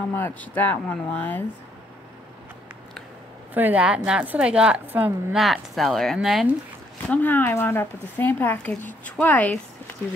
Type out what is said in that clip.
How much that one was for that, and that's what I got from that seller. And then somehow I wound up with the same package twice through the